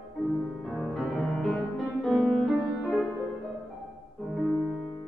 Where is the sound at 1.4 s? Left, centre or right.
Centre.